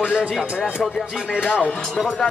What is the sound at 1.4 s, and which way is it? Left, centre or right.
Speech, left.